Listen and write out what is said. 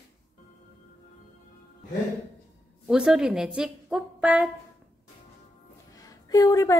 오소리네 집 꽃밭. 회오리.